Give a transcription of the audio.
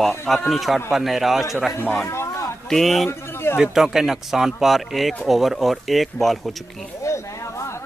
अपनी शॉट पर निराश रहमान। 3 विकेटों के नुकसान पर 1 ओवर और 1 बॉल हो चुकी है।